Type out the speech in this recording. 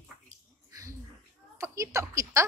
Pakita kita.